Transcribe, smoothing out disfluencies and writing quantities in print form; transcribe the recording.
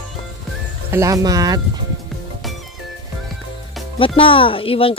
Salamat. Ba't na iwan?